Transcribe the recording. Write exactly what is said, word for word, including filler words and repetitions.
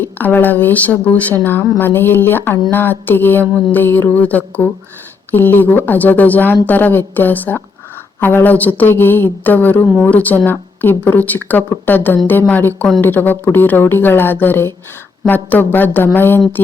ಅವಳ ವೇಷಭೂಷಣ ಮನೆಯಲ್ಲಿ ಅಣ್ಣ ಅತ್ತಿಗೆಯ ಮುಂದೆ ಇರುವುದಕ್ಕೂ ಇಲ್ಲಿಗೂ ಅಜಗಜಾಂತರ ವ್ಯತ್ಯಾಸ. ಅವಳ ಜೊತೆಗೆ ಇದ್ದವರು ಮೂರು ಜನ. ಇಬ್ಬರು ಚಿಕ್ಕಪುಟ್ಟ ದಂಧೆ ಮಾಡಿಕೊಂಡಿರುವ ಪುಡಿ ರೌಡಿಗಳಾದರೆ ಮತ್ತೊಬ್ಬ ದಮಯಂತಿಯ.